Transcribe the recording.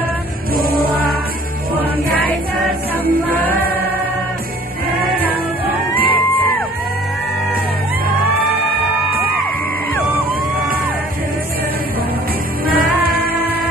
ห่วงใยเธอเสมอ แม้ยังคงคิดถึง เธอเสมอมา